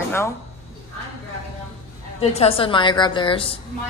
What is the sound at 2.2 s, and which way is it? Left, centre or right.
A woman's voice, left.